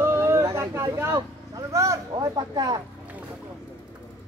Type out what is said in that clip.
ওই পাক্কা।